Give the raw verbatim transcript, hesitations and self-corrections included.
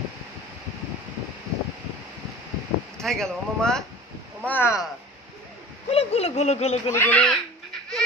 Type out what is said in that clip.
কোথায় গেল মামা? মা গুলো গুলো গুলো গুলো গুলো গুলো।